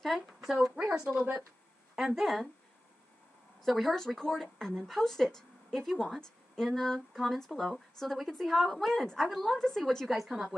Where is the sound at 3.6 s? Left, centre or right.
Centre.